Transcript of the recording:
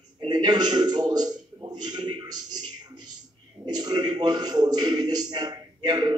And they never should have told us, oh, there's going to be Christmas carols. It's going to be wonderful. It's going to be this and that. Yeah, but